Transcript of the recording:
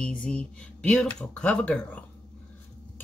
Easy, beautiful cover girl.